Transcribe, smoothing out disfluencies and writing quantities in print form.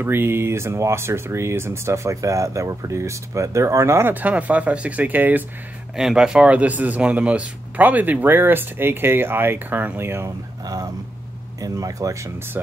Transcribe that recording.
3s and WASR 3s and stuff like that that were produced. But there are not a ton of 5.56 AKs, and by far this is one of the most, probably the rarest AK I currently own in my collection. So.